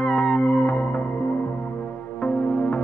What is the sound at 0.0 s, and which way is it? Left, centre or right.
Music, centre.